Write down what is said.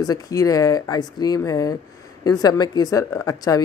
जैसे खीर है, आइसक्रीम है, इन सब में केसर अच्छा भी।